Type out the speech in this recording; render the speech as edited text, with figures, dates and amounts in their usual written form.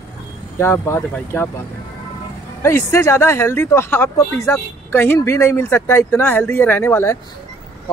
क्या बात है भाई, क्या बात है भाई, इससे ज़्यादा हेल्दी तो आपको पिज़्ज़ा कहीं भी नहीं मिल सकता है, इतना हेल्दी ये रहने वाला है।